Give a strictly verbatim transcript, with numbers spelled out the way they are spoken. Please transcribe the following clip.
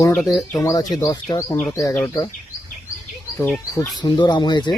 কোনোটাতে তোমার আছে দশটা, কোনোটাতে এগারোটা। তো খুব সুন্দর আম হয়েছে।